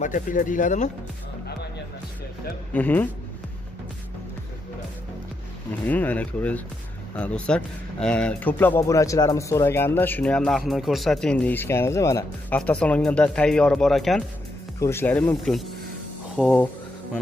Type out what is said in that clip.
Motopila deyiladimi? Namangandan chiqyapti. Mana ko'ringiz. Do'stlar, ko'plab obunachilarimiz so'raganda shuni ham narxini ko'rsating deyishgan edi. Mana avtosalonda tayyori bor ekan, ko'rishlari mumkin. Xo'p.